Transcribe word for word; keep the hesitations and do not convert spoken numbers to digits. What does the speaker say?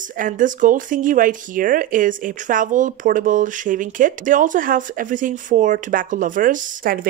And this gold thingy right here is a travel portable shaving kit. They also have everything for tobacco lovers, kind of.